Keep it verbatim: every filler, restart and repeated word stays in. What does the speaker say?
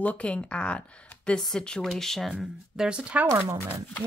Looking at this situation. There's a tower moment.